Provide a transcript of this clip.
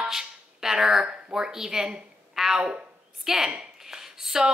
Much better, more even out skin. So